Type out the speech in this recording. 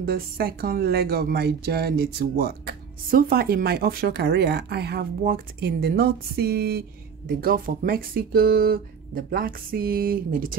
The second leg of my journey to work. So far in my offshore career, I have worked in the North Sea, the Gulf of Mexico, the Black Sea, Mediterranean.